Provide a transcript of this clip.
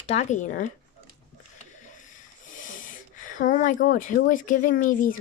dagger, you know. Oh my god, who is giving me these